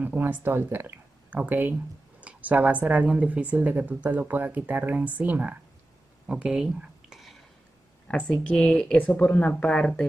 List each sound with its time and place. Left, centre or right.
0.0 s speech: right
6.2 s a sound: centre
8.1 s a woman's voice: centre
9.7 s speech: centre